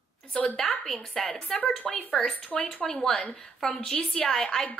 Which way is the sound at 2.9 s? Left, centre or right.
Centre.